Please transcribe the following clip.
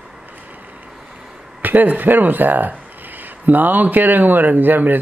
फिर बताया, नाम के रंग में रंग जा मेरे।